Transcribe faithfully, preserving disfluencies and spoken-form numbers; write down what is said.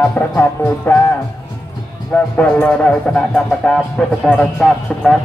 ប្រខមមួយចា និងពលដោយគណៈកម្មការពុទ្ធបរិស័ទចំណុះ។